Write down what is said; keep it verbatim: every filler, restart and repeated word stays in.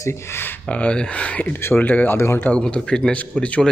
আর শরীরটাকে আধ ঘন্টা মতো ফিটনেস করে চলে।